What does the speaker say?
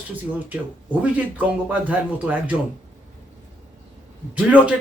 হচ্ছে অভিজিৎ গঙ্গোপাধ্যায়ের মতো একজন দৃঢ়।